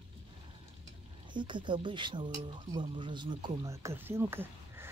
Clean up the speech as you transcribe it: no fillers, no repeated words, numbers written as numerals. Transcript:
И, как обычно, вам уже знакомая картинка.